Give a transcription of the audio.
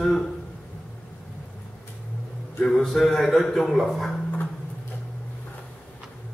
Sư. Vị Phật sư hay nói chung là Phật.